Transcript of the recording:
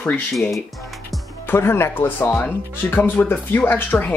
Appreciate. Put her necklace on. She comes with a few extra